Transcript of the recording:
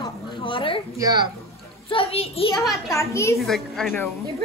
Hotter? Yeah. So if you eat hot Takis, he's like, I know.